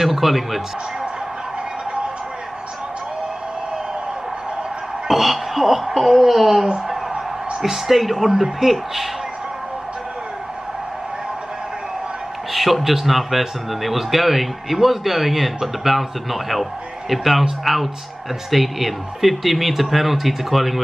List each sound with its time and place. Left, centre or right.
0.0 s a man's voice: centre
5.1 s a sound: centre
5.9 s a man's voice: centre
8.3 s speech: centre
12.5 s a man's voice: centre